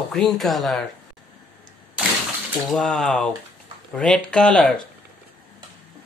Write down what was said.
Green color. Wow, red color.